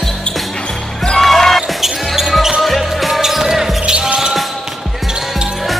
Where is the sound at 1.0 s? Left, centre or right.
Centre.